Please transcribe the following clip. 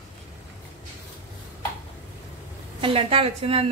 എല്ലാം തിളച്ച്.